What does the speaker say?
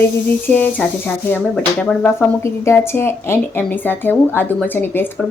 દીધી છે. સાથે સાથે અમે બટેટા પણ બાફવા મૂકી દીધા છે એન્ડ એમની સાથે હું આદુ મરચાંની પેસ્ટ પણ.